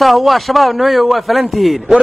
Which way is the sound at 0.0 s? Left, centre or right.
Centre.